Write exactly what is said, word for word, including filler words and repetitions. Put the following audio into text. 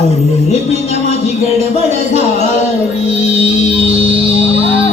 अरे रे पिण्या, माझी गडबड झाली.